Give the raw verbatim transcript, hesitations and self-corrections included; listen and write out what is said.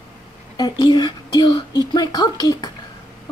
And eat, deal, eat my cupcake.